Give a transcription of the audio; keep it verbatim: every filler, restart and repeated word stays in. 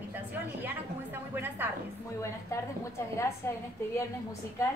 Invitación. Liliana, ¿cómo está? Muy buenas tardes. Muy buenas tardes, muchas gracias en este viernes musical.